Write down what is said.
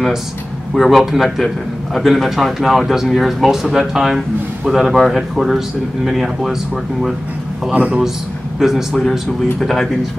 This, we are well connected, and I've been at Medtronic now a dozen years. Most of that time was out of our headquarters in Minneapolis, working with a lot of those business leaders who lead the diabetes.